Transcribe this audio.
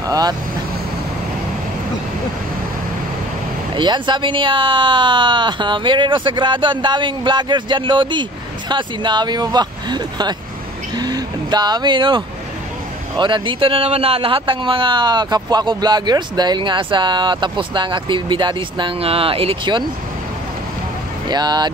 At ayan, sabi niya Mary Rose Sagrado, ang daming vloggers dyan, Lodi. Sinabi mo ba? Ang dami, no? O, nandito na naman na lahat ng mga kapwa ko vloggers dahil nga sa tapos na ang aktibidades ng eleksyon. Yeah.